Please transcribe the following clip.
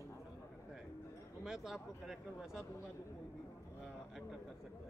करता है, तो मैं तो आपको कैरेक्टर वैसा दूंगा जो कोई भी एक्टर कर सकता है।